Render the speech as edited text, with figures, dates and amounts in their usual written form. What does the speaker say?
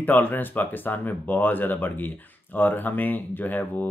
Intolerance Pakistan में बहुत ज़्यादा बढ़ गई है और हमें जो है वो।